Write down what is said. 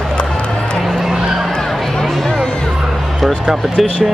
First competition.